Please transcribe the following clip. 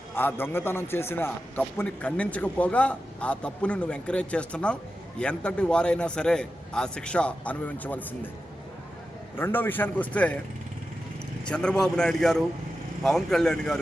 ఆ దొంగతనం చేసిన తప్పుని ఖండించకపోగా ఆ తప్పుని నువ్వు ఎంకరేజ్ చేస్తున్నావు. ఎంతటి వారైనా సరే ఆ శిక్ష అనుభవించవలసిందే. రెండో విషయానికి వస్తే చంద్రబాబు నాయుడు గారు, పవన్ కళ్యాణ్ గారు.